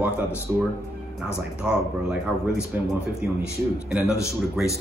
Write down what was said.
Walked out the store and I was like, dog, bro, like I really spent 150 on these shoes. And another shoe with a great